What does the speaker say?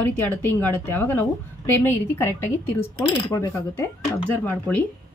ರೀತಿ ಆಡುತ್ತೆ, ಹಿಂಗೆ ಆಡುತ್ತೆ. ಆವಾಗ ನಾವು ಫ್ರೇಮ್ನ ಈ ರೀತಿ ಕರೆಕ್ಟಾಗಿ ತಿರುಗಿಸ್ಕೊಂಡು ಇಟ್ಕೊಳ್ಬೇಕಾಗುತ್ತೆ. ಅಬ್ಸರ್ವ್ ಮಾಡ್ಕೊಳ್ಳಿ.